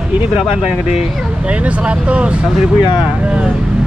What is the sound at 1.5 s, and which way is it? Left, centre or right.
Speech, right.